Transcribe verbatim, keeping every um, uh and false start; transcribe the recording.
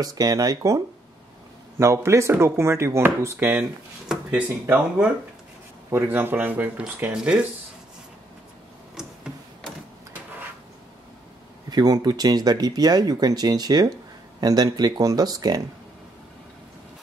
Scan icon. Now place a document you want to scan facing downward. For example, I'm going to scan this. If you want to change the D P I, you can change here and then click on the scan.